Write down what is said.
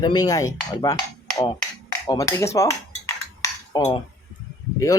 Umingay, o, di ba? Oh. Oh, matigas pa oh. Oh.